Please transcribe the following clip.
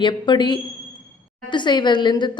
எப்படி ரத்து செய்வதிலிருந்து.